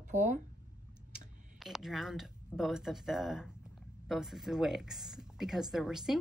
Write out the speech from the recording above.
Pool. It drowned both of the wicks because there were